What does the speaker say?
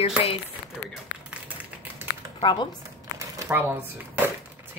Your face. There we go. Problems? Problems.